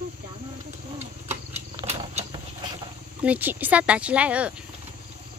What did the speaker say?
Nws chỉ sao ta chỉ lại ở.